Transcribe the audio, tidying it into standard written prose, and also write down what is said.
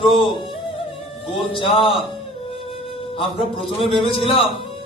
গোল চাঁদ। আমরা প্রথমে ভেবেছিলাম।